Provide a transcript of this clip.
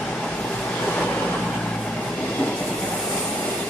(no speech)